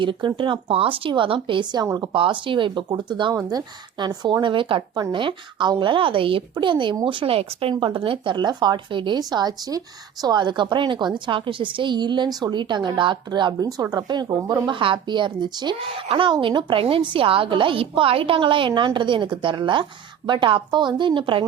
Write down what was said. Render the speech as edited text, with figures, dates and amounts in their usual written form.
இருக்குன்ட்டு நான் பாசிட்டிவாக தான் பேசி அவங்களுக்கு பாசிட்டிவ் வைப்பை கொடுத்து தான் வந்து நான் ஃபோனவே கட் பண்ணேன். அவங்களால அதை எப்படி அந்த எமோஷனலை எக்ஸ்பிளைன் பண்ணுறதுனே தெரில. 45 டேஸ் ஆச்சு. ஸோ அதுக்கப்புறம் எனக்கு வந்து சாக்லேட் சிஸ்டே இல்லைன்னு சொல்லிட்டாங்க டாக்டர் அப்படின்னு சொல்கிறப்ப எனக்கு ரொம்ப ரொம்ப ஹாப்பியாக இருந்துச்சு. ஆனால் அவங்க இன்னும் ப்ரெக்னென்சி ஆகலை. இப்போ ஆயிட்டாங்களா என்னான்றது எனக்கு தெரில. பட் அப்போ வந்து இன்னும்.